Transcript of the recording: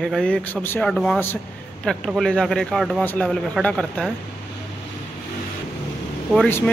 ये एक सबसे एडवांस ट्रैक्टर को ले जाकर एक एडवांस लेवल पे खड़ा करता है। और इसमें।